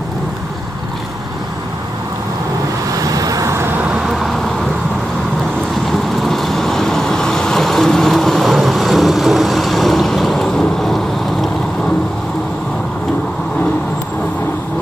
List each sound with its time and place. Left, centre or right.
3.0 s vehicle: right
4.1 s vehicle: centre
5.9 s vehicle: centre